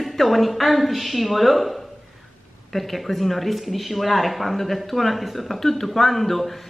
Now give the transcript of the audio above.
Calzettoni antiscivolo, perché così non rischio di scivolare quando gattuno e soprattutto quando